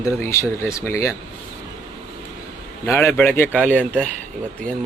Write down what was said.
ಬಂದಿರೋದು ಈಶ್ವರಿ ರೈಸ್ ಮಿಲ್ಲಿಗೆ. ನಾಳೆ ಬೆಳಗ್ಗೆ ಖಾಲಿ ಅಂತೆ. ಇವತ್ತು ಏನು.